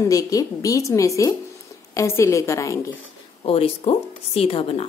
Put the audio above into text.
फंदे के बीच में से ऐसे लेकर आएंगे और इसको सीधा बना।